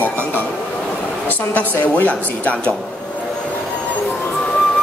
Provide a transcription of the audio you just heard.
等等，深得社會人士讚頌。